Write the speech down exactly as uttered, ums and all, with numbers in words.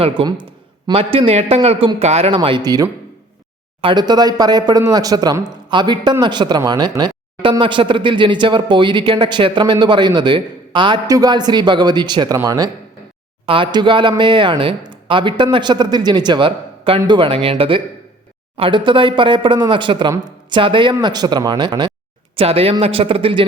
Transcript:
ൾക്കും മറ്റ് നേട്ടങ്ങൾക്കും കാരണമായി തീരും. അടുത്തതായി പറയപ്പെടുന്ന നക്ഷത്രം അവിട്ടം നക്ഷത്രമാണ്. അവിട്ടം നക്ഷത്രത്തിൽ ജനിച്ചവർ പോയിരിക്കേണ്ട ക്ഷേത്രം എന്ന് പറയുന്നത് ആറ്റുകാൽ ശ്രീ ഭഗവതി ക്ഷേത്രമാണ്. ആറ്റുകാലമ്മയെയാണ് അവിട്ടം നക്ഷത്രത്തിൽ ജനിച്ചവർ കണ്ടുവണങ്ങേണ്ടത്. അടുത്തതായി പറയപ്പെടുന്ന നക്ഷത്രം ചതയം നക്ഷത്രമാണ്. ചതയം നക്ഷത്രത്തിൽ ജനി